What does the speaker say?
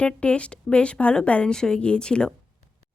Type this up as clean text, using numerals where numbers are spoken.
Test বেশ ভালো balance হয়ে গিয়েছিল।